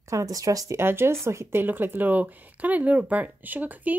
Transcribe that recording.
Kind of distress the edges so they look like little, kind of little burnt sugar cookie.